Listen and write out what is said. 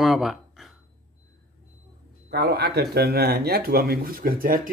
Pak? Kalau ada dananya 2 minggu juga jadi.